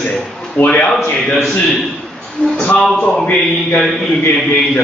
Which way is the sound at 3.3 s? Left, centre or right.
Centre.